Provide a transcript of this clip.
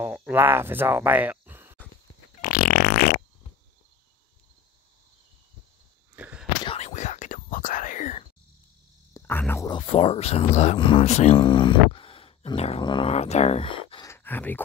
Life is all about. Johnny, we gotta get the fuck out of here. I know what a fart sounds like when I see one. And there's one right there. I be.